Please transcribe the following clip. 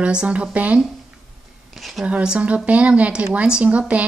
Horizontal band. For the horizontal band, I'm going to take one single band.